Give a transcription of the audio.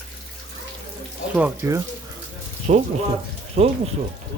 Su akıyor. Soğuk mu su? Soğuk mu su?